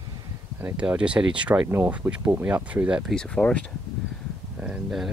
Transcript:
And I just headed straight north, which brought me up through that piece of forest. And